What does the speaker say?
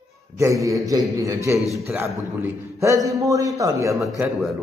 جاي لي جايز وتلعب وتقول لي هذه موريتانيا، ما كان والو.